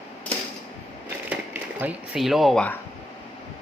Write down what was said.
เฮ้ย Zero ว่ะ